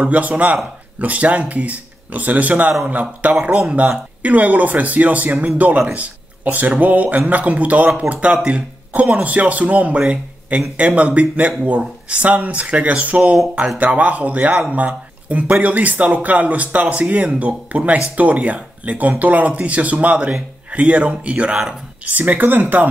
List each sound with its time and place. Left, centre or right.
0.1 s speech: right